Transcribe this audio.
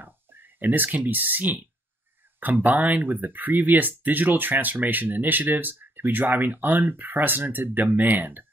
And this can be seen, combined with the previous digital transformation initiatives, to be driving unprecedented demand.